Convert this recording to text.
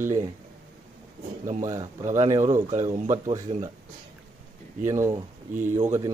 ಇಲ್ಲಿ ನಮ್ಮ ಪ್ರಧಾನಿಯವರು ಕಳೆದ 9 ವರ್ಷದಿಂದ ಏನು ಈ ಯೋಗ ದಿನ.